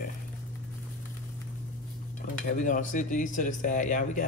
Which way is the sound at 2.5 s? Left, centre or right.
Left.